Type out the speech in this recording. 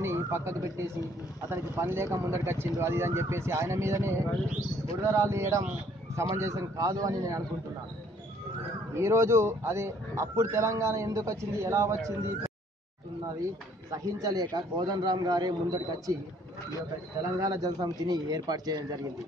పక్కకు పెట్టేసి అతనికి పని లేక ముందరికి వచ్చిండు అది ఇది అని చెప్పేసి ఆయన మీదనే బురదరాళ్ళు వేయడం సమంజసం కాదు అని నేను అనుకుంటున్నాను. ఈరోజు అది అప్పుడు తెలంగాణ ఎందుకు వచ్చింది, ఎలా వచ్చింది ఉన్నది సహించలేక కోదండరామ్ గారే ముందరికి వచ్చి ఈ యొక్క తెలంగాణ జనసమితిని ఏర్పాటు చేయడం జరిగింది.